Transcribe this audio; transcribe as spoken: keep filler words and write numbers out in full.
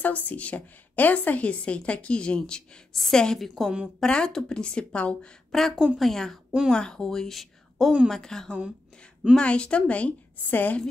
Salsicha. Essa receita aqui, gente, serve como prato principal para acompanhar um arroz ou um macarrão, mas também serve